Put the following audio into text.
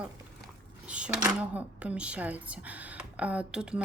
Що в нього поміщається? Тут в